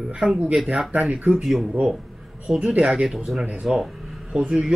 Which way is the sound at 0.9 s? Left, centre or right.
Right.